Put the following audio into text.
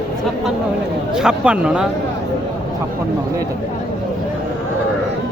56 হলে। 56 না? 56 হলে এটা দেবে।